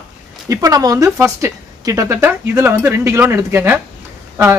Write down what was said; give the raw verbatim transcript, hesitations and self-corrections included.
இப்போ நம்ம வந்து ஃபர்ஸ்ட் கிட்டத்தட்ட இதுல வந்து ரெண்டு கிலோன்னு எடுத்துக்கோங்க.